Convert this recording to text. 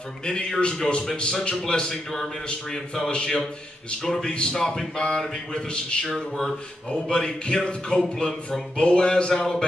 From many years ago, it's been such a blessing to our ministry and fellowship, is going to be stopping by to be with us and share the word. My old buddy Kenneth Copeland from Boaz, Alabama.